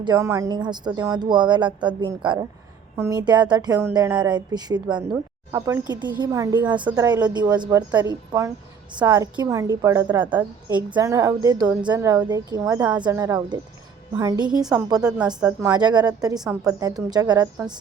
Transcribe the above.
जेव्हा मांडणी घासतो तेव्हा धुवाव्या लागतात बिनकारण. मग मी ते आता ठेवून देणार आहेत पिशवीत बांधून. आपण कितीही भांडी घासत राहिलो दिवसभर तरी पण सारखी भांडी पडत राहतात. एक जण राहू दे, दोन जण राहू दे किंवा 10 जण राहू देत, भांडी ही संपतच नसतात. माझ्या घरात तरी संपत नाही, तुमच्या घरात पण.